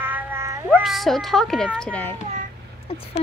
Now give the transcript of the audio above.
We're so talkative today. That's fine.